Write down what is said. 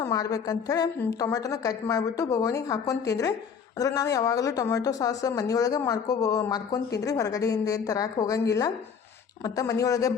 ಮಾಡ್ಬೇಕಂಥೇಳಿ ಟೊಮೆಟೊನ cut ಮಾಡಿಬಿಟ್ಟು ಬೊಗಣಿಗೆ ಹಾಕ್ಕೊಂತೀನಿ ರೀ. ಅಂದ್ರೆ ನಾನು ಯಾವಾಗಲೂ ಟೊಮೆಟೊ ಸಾಸ್ ಮನೆಯೊಳಗೆ ಮಾಡ್ಕೊತೀನಿ ರೀ, ಹೊರಗಡೆಯಿಂದ ಏನು ತರಕ್ಕೆ ಹೋಗಂಗಿಲ್ಲ. ಮತ್ತು ಮನೆಯೊಳಗೆ.